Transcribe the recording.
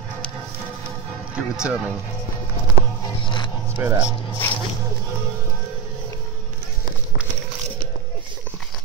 Give it to me. Spit out.